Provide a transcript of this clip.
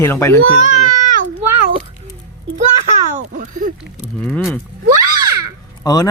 ทลงไปเลยเทลงไปเลย ว้าวว้าว ว้าว อื้อหือ ว้า เออ